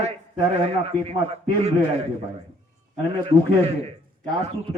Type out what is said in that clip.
ત્યારે એમના પેટમાં તેલ રેડાય છે ભાઈ, અને એમને દુખે છે કે આ શું.